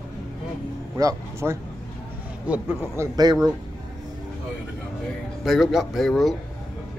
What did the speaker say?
We got, sorry. Look, Beirut. Oh, yeah, they got Beirut. Beirut, yep, Beirut.